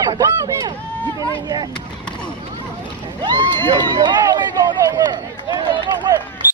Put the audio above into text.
I got you, homie. You been in yet?